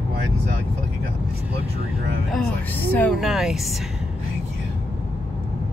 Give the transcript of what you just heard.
Widens out. You feel like you got this luxury driving. Oh, like, so nice. Thank you.